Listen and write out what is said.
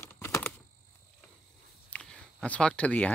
Let's walk to the